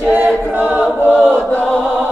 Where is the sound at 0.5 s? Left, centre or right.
Right.